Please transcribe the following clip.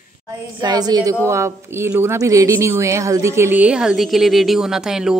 Guys ये देखो आप, ये लोग ना अभी रेडी नहीं हुए हैं हल्दी के लिए। हल्दी के लिए रेडी होना था इन लोगों।